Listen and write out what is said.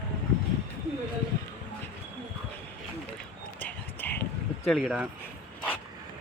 ಹುಚ್ಚೆಳ್ಳು ಗಿಡ.